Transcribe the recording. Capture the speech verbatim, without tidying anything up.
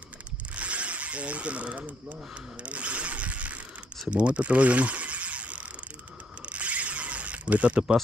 Voy a ver que me regalen plomo, que me regalen plomo. Simón, ahorita te doy uno. Ahorita te paso.